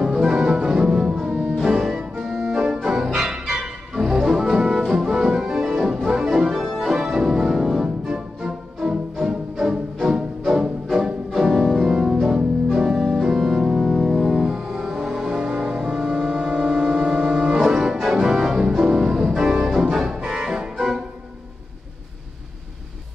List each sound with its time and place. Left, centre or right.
0.0 s music: centre
5.4 s organ: centre
6.6 s organ: centre
8.5 s music: right
11.9 s music: centre
13.2 s organ: centre
15.5 s foghorn: centre
18.1 s organ: centre
20.2 s music: centre